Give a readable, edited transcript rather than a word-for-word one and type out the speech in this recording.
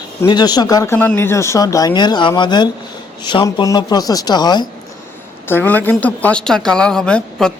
নিজস্ব কারখানার নিজস্ব ডাইংয়ের আমাদের সম্পূর্ণ প্রসেসটা হয়। তো এগুলো কিন্তু 5টা কালার হবে।